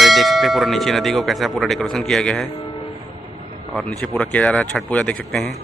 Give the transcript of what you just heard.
ये देख सकते हैं पूरा नीचे नदी को कैसा पूरा डेकोरेशन किया गया है और नीचे पूरा किया जा रहा है छठ पूजा, देख सकते हैं।